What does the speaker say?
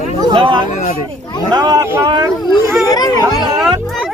9 8 9 8 9 8.